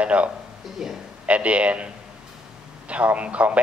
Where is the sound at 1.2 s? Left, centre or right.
Right.